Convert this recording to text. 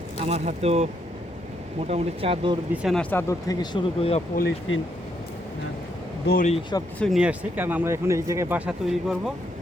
আমার হাতেও মোটামুটি চাদর, বিছানার চাদর থেকে শুরু করে পলিথিন, দড়ি সব কিছু নিয়ে আসছি, কারণ আমরা এখন এই জায়গায় বাসা তৈরি করব।